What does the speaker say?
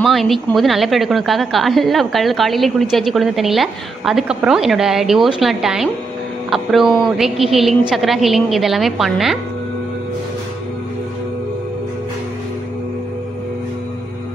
அம்மா எந்திரிக்கும் போது நல்ல பேர் எடுக்கணுக்காக காலையிலே குளிச்சாச்சு குளிர்ந்த தண்ணியில். அதுக்கப்புறம் என்னோடய டிவோஷ்னல் டைம், அப்புறம் ரேக்கி ஹீலிங், சக்கரா ஹீலிங் இதெல்லாமே பண்ணேன்.